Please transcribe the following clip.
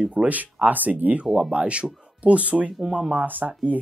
A seguir ou abaixo possui uma massa